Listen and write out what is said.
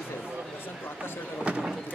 तसं तू आता शर्ट.